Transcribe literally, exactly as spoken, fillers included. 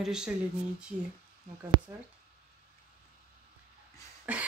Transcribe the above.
Решили не идти на концерт.